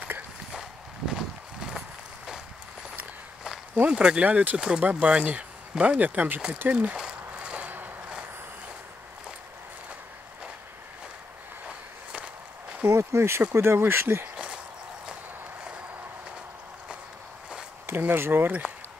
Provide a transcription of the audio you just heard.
Вон проглядывается труба бани. Баня, там же котельня. Вот мы еще куда вышли. Тренажеры.